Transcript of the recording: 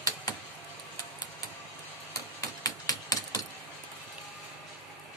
(no speech)